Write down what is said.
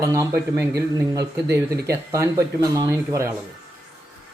തുടങ്ങാൻ പറ്റുമെങ്കിൽ നിങ്ങൾക്ക് ദൈവത്തിലേക്ക് എത്താൻ പറ്റുമെന്നാണ് എനിക്ക് പറയാനുള്ളത്.